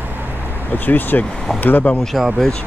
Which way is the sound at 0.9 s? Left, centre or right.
Left.